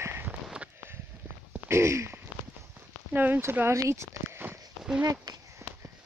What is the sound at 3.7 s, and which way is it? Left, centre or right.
Speech, right.